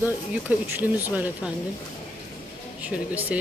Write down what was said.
Yuka üçlümüz var efendim. Şöyle göstereyim.